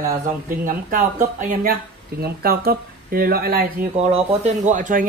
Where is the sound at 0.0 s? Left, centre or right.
Right.